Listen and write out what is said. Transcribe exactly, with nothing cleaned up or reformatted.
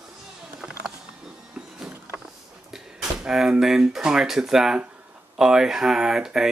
And then prior to that, I had a